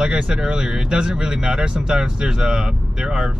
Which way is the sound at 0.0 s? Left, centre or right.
Centre.